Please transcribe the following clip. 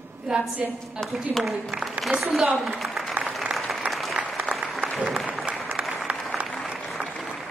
Grazie a tutti voi. Nessun dorma.